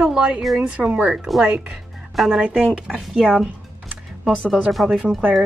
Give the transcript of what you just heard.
A lot of earrings from work, like, and then I think, yeah, most of those are probably from Claire's.